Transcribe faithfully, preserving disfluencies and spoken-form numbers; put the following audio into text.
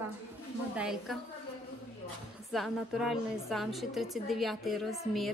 Моделька за натуральної замші, тридцять дев'ятий розмір.